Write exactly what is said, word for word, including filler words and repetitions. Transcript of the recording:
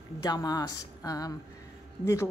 dumbass um, little.